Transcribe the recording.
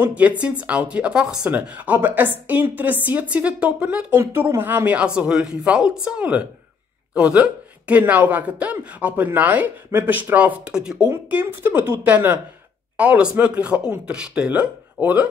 Und jetzt sind es auch die Erwachsenen. Aber es interessiert sie dort oben nicht. Und darum haben wir also hohe Fallzahlen. Oder? Genau wegen dem. Aber nein, man bestraft die Ungeimpften, man tut denen alles Mögliche unterstellen, oder?